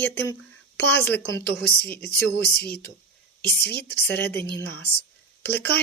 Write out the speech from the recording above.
Є тим пазликом цього світу, і світ всередині нас. Плекаємо.